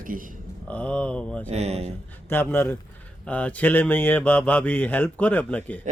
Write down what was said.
কি। ও মাশাআল্লাহ। তা আপনার ছেলে মেয়ে বা ভাবি হেল্প করে আপনাকে?